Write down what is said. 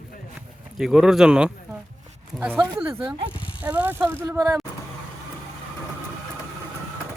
কি গরুর জন্য? আর ছবি তুলেছেন, এবারে ছবি তুলে পরে।